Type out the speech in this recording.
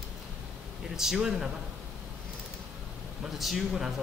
얘를 지워야 되나봐. 먼저 지우고 나서.